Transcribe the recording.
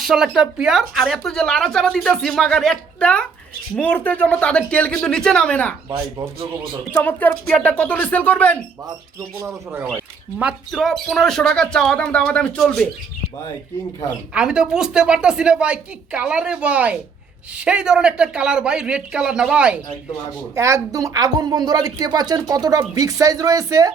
মাশাআল্লাহ একটা পেয়ার। আর এত যে লাড়াচাড়া দিতেছি মাগার একটা মুহূর্তের জন্য তাদের টেল কিন্তু নিচে নামে না। ভাই ভদ্র কবুতর। চমৎকার পেয়ারটা কত সেল করবেন? মাত্র 1500 টাকা ভাই। মাত্র 1500 টাকা চাওয়া দাম, দামাদামি চলবে। ভাই কিং খান। আমি তো বুঝতে পারতাছি না ভাই কি কালারে ভাই, সেই ধরনের একটা কালার ভাই, রেড কালার না ভাই? একদম আগুন। একদম আগুন। বন্ধুরা দেখতে পাচ্ছেন কতটা বিগ সাইজ রয়েছে।